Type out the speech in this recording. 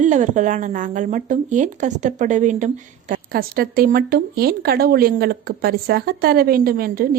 நல்லவர்களான நாங்கள் மட்டும் ஏன் கஷ்டப்பட வேண்டும்? கஷ்டத்தை மட்டும் ஏன் கடவுள் எங்களுக்கு பரிசாக தர வேண்டும் என்று.